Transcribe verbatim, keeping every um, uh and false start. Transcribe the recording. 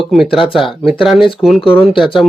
मित्राचा मित्रानेच खून करून त्याचा.